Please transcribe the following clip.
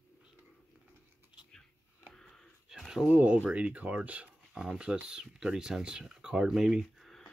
So a little over 80 cards. So that's 30 cents a card maybe.